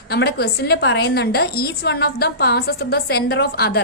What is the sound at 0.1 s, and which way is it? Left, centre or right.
A woman's voice, left.